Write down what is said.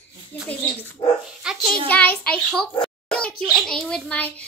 Your favorite. Okay, guys, I hope you like Q&A with my